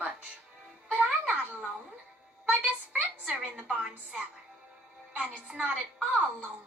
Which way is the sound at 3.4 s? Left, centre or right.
Right.